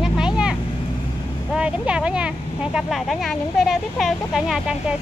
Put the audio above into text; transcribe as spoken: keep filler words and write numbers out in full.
Nhắc máy nha. Rồi kính chào cả nhà, hẹn gặp lại cả nhà những video tiếp theo. Chúc cả nhà tràn trề.